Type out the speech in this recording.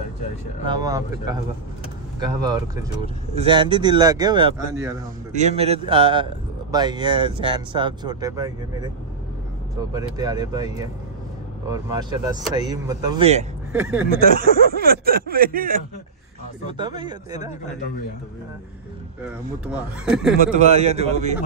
हाँ, वहाँ पे कहवा कहवा और खजूर। जैन जी, दिल लग गया हुआ आपका? हाँ जी, अल्हम्दुलिल्लाह। ये मेरे भाई हैं जैन साहब, छोटे भाई हैं मेरे, तो बड़े प्यारे भाई हैं और माशाल्लाह सही मुतव्वे हैं। मुतव्वे ही होते हैं ना? मुतवा। मुतवा या जो भी।